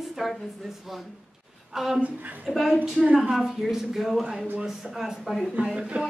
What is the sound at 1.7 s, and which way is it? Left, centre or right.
Speech, centre.